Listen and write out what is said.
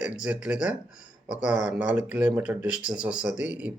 ఎగ్జాక్ట్లీగా ఒక 4 kilometre distance వస్తుంది. ఈ.